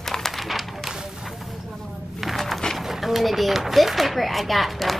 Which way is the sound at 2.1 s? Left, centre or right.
Centre.